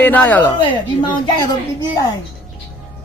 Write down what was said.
နားရောက်လာ ဒီမောင်ကြိုက်တော့ပြပြရရင်။